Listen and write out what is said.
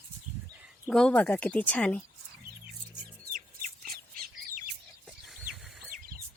गहू बघा किती छान आहे.